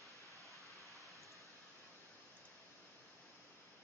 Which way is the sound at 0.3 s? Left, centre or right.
Right.